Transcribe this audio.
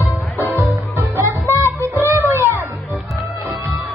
Весна, підтримуємо!